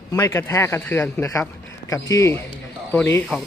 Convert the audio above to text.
ไม่กระแทกกระเทือนนะครับ กับที่ตัวนี้ของ